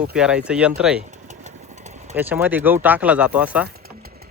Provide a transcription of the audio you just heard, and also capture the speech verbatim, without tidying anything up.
पेरायचं यंत्र आहे, याच्यामध्ये गहू टाकला जातो असा.